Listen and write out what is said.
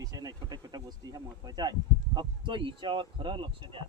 विषय नाही, छोट्या छोट्या गोष्टी ह्या महत्त्वाच्या आहेत. फक्त हिच्यावर खरं लक्ष द्या.